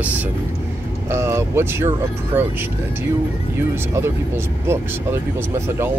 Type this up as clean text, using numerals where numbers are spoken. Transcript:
And what's your approach? Do you use other people's books, other people's methodology?